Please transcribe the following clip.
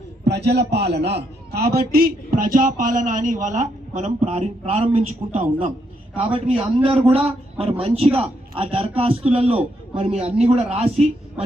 ప్రజల పాలన కాబట్టి ప్రజాపాలన అని ఇవాళ మనం ప్రారంభించుకుంటా ఉన్నాం. కాబట్టి మీ అందరు కూడా మరి మంచిగా ఆ దరఖాస్తులలో మరి మీ అన్ని కూడా రాసి.